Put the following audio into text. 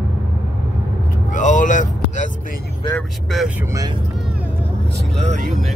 All that's mean you very special, man. She love you, nigga.